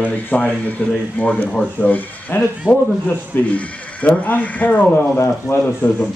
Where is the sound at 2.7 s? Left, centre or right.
Centre.